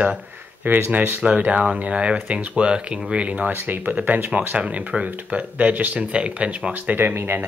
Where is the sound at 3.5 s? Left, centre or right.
Right.